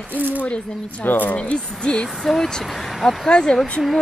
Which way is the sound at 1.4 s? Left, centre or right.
Left.